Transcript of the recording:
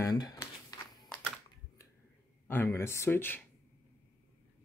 And I'm going to switch.